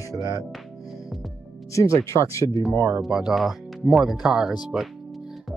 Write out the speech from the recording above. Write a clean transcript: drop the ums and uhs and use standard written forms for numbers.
For that. Seems like trucks should be more, but more than cars, but.